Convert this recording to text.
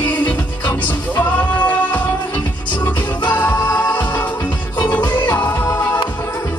Come too far to give up who we are.